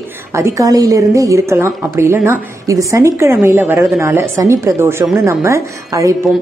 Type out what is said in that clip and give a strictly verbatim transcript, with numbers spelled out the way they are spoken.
அதிகாலையிலிருந்தே இருக்கலாம். அப்படி இல்லைன்னா இது சனிக்கிழமையில வர்றதுனால சனி பிரதோஷம்னு நம்ம அழைப்போம்.